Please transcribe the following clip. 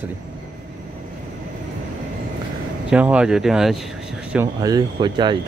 这里。今天后来决定还是回家一。